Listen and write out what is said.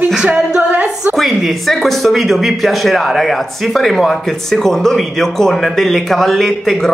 Vincendo adesso. Quindi se questo video vi piacerà, ragazzi, faremo anche il secondo video con delle cavallette.